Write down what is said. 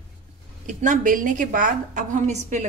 इतना बेलने के बाद अब हम इस पे